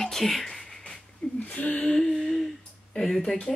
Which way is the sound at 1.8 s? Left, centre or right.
Centre.